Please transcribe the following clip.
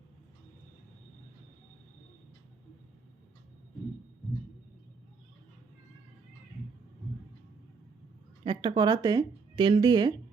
একটা কড়াতে তেল দিয়ে।